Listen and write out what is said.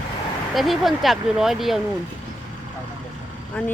แต่ที่เพิ่นจับอยู่100 เดียวนู่น อันนี้